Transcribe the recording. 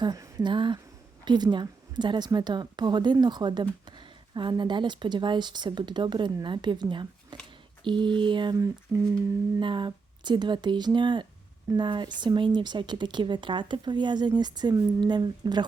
На півдня. Зараз ми то погодинно ходимо, а надалі, сподіваюсь, все буде добре на півдня. І на ці 2 тижні на сімейні всякі такі витрати, пов'язані з цим, не.